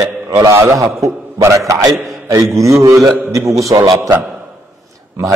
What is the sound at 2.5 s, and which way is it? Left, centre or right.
A man's voice, right.